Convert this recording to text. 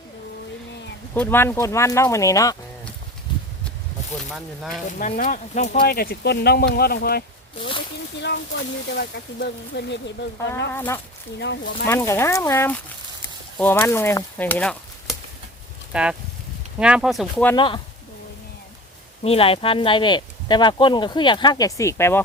โดยแม่น ขุดมันขุดมันเนาะมื้อนี้เนาะ แม่ มากวนมันอยู่นะ กดมันเนาะน้องพลอยก็สิก้นน้องเบิ่งว่าน้องพลอย โดยจะกินสิลองก่อนอยู่แต่ว่าก็สิเบิ่งเพิ่นเฮ็ดให้เบิ่งก่อนเนาะ เนาะ นี่น้องหัวมัน มันก็งามงามหัวมันไงนี่พี่เนาะก็งามพอสมควรเนาะ โดยแม่น มีหลายพันธุ์หลายแบบแต่ว่าก้นก็คืออยากหักอยากสีกไปบ่